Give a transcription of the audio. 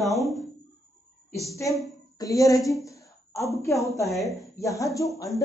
Ground stem, clear है जी। अब क्या होता है, यहाँ जो अंडर